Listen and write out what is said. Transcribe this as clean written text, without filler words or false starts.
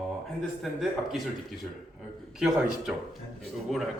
Handstand 앞기술 뒷기술 기억하기 쉽죠? 요거를 할.